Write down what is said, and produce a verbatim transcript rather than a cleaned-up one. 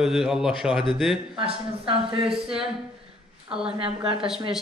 Özü Allah şahididir. Başınızdan töysün. Allah mənim bu qardaşımı.